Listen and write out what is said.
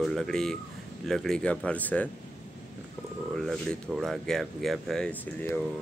लकड़ी का फर्श है, वो लकड़ी थोड़ा गैप गैप है, इसलिए वो।